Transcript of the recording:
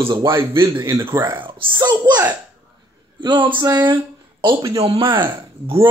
Was a white vendor in the crowd. So what? You know what I'm saying? Open your mind. Grow.